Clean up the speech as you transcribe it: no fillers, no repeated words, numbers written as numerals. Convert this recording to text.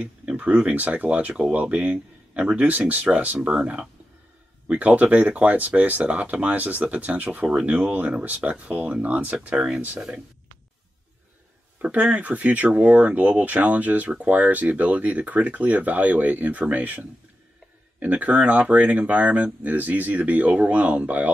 Improving psychological well-being, and reducing stress and burnout. We cultivate a quiet space that optimizes the potential for renewal in a respectful and nonsectarian setting. Preparing for future war and global challenges requires the ability to critically evaluate information. In the current operating environment, it is easy to be overwhelmed by all